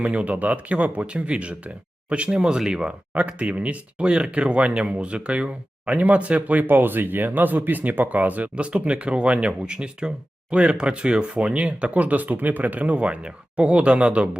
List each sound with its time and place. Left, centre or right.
0.0 s speech: right
6.7 s speech: right